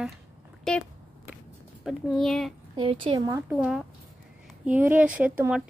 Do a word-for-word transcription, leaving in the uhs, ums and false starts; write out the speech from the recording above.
Tape பண்ணி இதை வச்சு மாட்டுவோம். இவரே சேர்த்து மாட்டி.